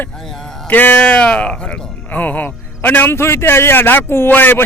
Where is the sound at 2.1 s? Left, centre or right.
Left.